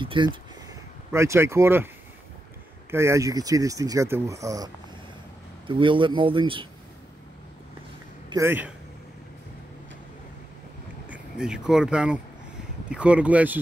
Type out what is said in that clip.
Tint. Right side quarter. Okay, as you can see, this thing's got the wheel lip moldings. Okay. There's your quarter panel. The quarter glass is